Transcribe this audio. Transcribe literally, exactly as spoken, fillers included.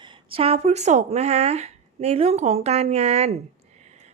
ชาวพฤษภนะคะ ในเรื่องของการงาน